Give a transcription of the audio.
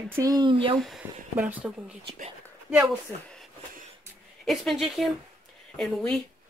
Team, yo. But I'm still gonna get you back. Yeah, we'll see. It's been Jkim, and we